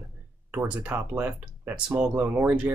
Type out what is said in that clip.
Towards the top left, that small glowing orange